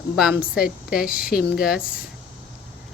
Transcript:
বাম সাইডটা শিম গাছ।